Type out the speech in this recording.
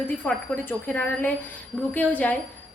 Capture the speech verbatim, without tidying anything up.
যদি ফট করে চোখের আড়ালে ঢুকেও যায়।